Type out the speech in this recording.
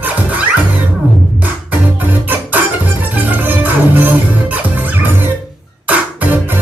(no speech)